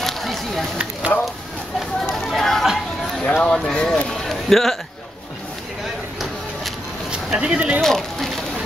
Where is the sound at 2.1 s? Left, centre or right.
Centre.